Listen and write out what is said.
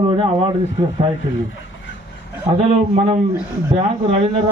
Award తీసుకునే స్థాయికి వెళ్ళింది. అసలు మనం బ్యాంకు రవీంద్ర.